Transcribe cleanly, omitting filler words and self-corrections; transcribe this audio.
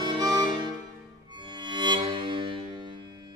(no speech)